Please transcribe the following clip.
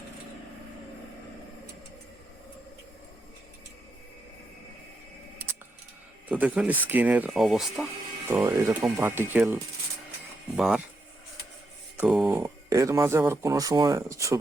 তো দেখুন স্ক্রিনের অবস্থা, তো এরকম ভার্টিক্যাল বার। তো এর মাঝে আবার কোনো সময় ছবি।